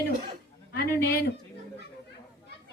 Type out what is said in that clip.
అను నేను.